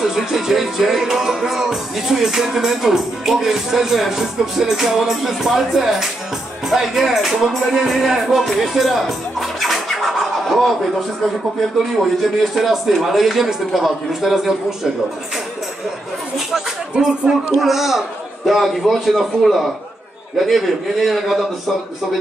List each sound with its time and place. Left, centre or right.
0.0 s music: centre
6.7 s speech: centre
12.5 s a man's voice: centre
16.9 s speech: right
17.6 s a man's voice: centre